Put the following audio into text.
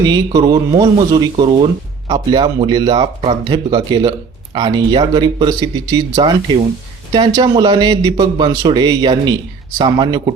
करून मोलमजुरी करून आपल्या मुलीला प्राध्यापिका केलं आणि या गरीब परिस्थितीची जाण ठेवून त्यांच्या मुलाने दीपक बनसोडे यांनी सामान्य.